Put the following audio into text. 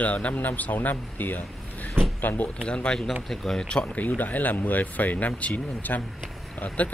Là 5 năm, 6 năm thì toàn bộ thời gian vay chúng ta có thể chọn cái ưu đãi là 10,59% tất.